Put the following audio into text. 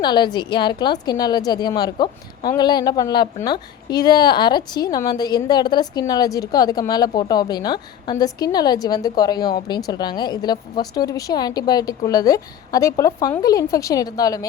Allergy, யாருக்கெல்லாம் skin allergy அதிகமாக இருக்கோ அவங்கெல்லாம் என்ன பண்ணலாம் அப்படின்னா, இதை அரைச்சி நம்ம அந்த எந்த இடத்துல ஸ்கின் அலர்ஜி இருக்கோ அதுக்கு மேலே போட்டோம் அப்படின்னா அந்த ஸ்கின் அலர்ஜி வந்து குறையும் அப்படின்னு சொல்கிறாங்க. இதில் ஃபஸ்ட்டு ஒரு விஷயம் ஆன்டிபயோட்டிக் உள்ளது. அதே போல் ஃபங்கல் இன்ஃபெக்ஷன் இருந்தாலுமே.